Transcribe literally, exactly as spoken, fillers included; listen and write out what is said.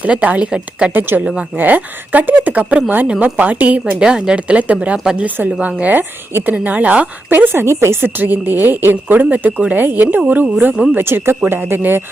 தாலி கட் கட்ட சொல்லுவாங்க. கட்டினதுக்கு அப்புறமா நம்ம பாட்டியை வந்து அந்த இடத்துல திமிரா பதில் சொல்லுவாங்க. இத்தனை நாளா பெருசா நீ பேசிட்டு இருந்தியே, என் குடும்பத்து கூட எந்த ஒரு உறவும் வச்சிருக்க கூடாதுன்னு.